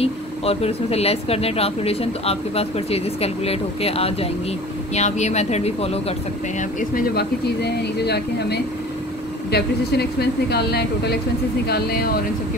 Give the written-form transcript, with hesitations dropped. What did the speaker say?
और फिर उसमें से लेस कर दें ट्रांसपोर्टेशन, तो आपके पास परचेजेस कैलकुलेट होके आ जाएंगी। या आप ये मेथड भी फॉलो कर सकते हैं। अब इसमें जो बाकी चीज़ें हैं, नीचे जाके हमें डेप्रिसिएशन एक्सपेंस निकालना है, टोटल एक्सपेंसेस निकालने हैं और इन सब के।